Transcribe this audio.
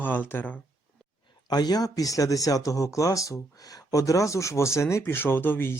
Бухгалтера. А я після 10 класу одразу ж восени пішов до війська.